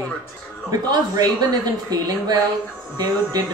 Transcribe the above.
Because Raven isn't feeling well, they did.